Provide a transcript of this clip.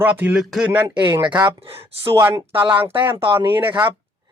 รอบที่ลึกขึ้นนั่นเองนะครับ ส่วนตารางแต้มตอนนี้นะครับ